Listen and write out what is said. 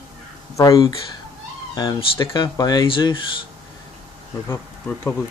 ROG sticker by ASUS, Republic.